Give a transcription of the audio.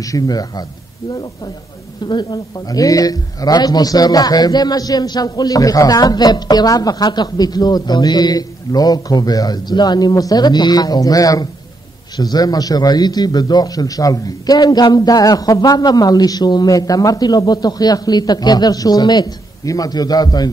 51. לא נכון. לא נכון. אני רק מוסר לכם. זה מה שהם שלחו לי מכתב ופטירה ואחר כך ביטלו אותו. אני לא קובע את זה. לא, אני מוסרת לך את זה. אני אומר שזה מה שראיתי בדוח של שלגי. כן, גם חובב אמר לי שהוא מת. אמרתי לו בוא תוכיח לי את הקבר שהוא מת. אם את יודעת.